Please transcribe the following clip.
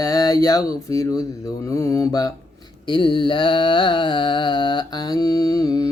ইয়াগফিরুয যুনুবা ইল্লা।